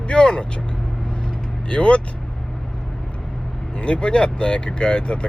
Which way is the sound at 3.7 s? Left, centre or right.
Left.